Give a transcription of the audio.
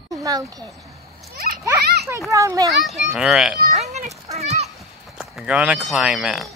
Mountain. That's Playground Mountain. All right. I'm going to climb it. We're going to climb it.